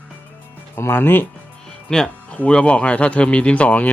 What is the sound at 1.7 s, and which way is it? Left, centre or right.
Music, centre.